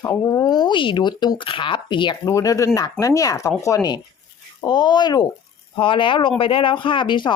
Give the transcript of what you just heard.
โอ้ยดูตูขาเปียกดูนะดูหนักนะเนี่ยสองคนนี่ โอ้ยลูก พอแล้วลงไปได้แล้วค่ะบี2